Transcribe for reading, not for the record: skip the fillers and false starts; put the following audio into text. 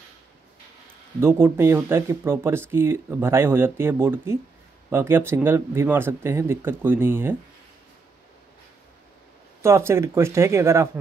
दो कोट में ये होता है कि प्रॉपर इसकी भराई हो जाती है बोर्ड की, बाकी आप सिंगल भी मार सकते हैं, दिक्कत कोई नहीं है। तो आपसे एक रिक्वेस्ट है कि अगर आप